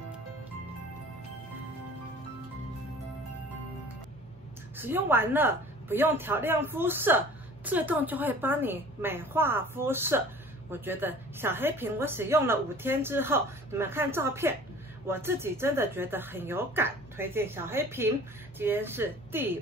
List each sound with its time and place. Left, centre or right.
4.7 s a woman's voice: centre